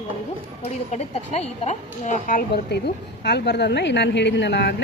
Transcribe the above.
ಇದು ನೋಡಿ, ಇದು ಕಡಿದ ತಕ್ಷಣ ಈ ಥರ ಹಾಲು ಬರುತ್ತೆ. ಇದು ಹಾಲು ಬರ್ದಾದ್ಮೇಲೆ ನಾನು ಹೇಳಿದ್ದೀನಲ್ಲ ಆಗಲೇ.